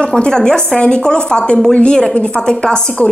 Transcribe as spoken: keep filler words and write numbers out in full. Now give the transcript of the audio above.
Quantità di arsenico lo fate bollire, quindi fate il classico.